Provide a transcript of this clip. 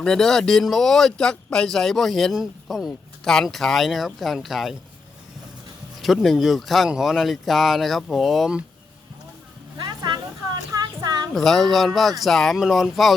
เด้อดินโอ้ยจักไปใส่บ่เห็นต้องการขายนะครับ การขาย ชุดหนึ่งอยู่ข้างหอนาฬิกานะครับผม และสานุทรภาค3 สถานการภาค3มานอนเฝ้า